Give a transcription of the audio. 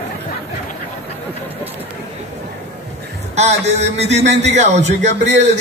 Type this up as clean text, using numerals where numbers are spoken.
Ah, mi dimenticavo, c'è Gabriele.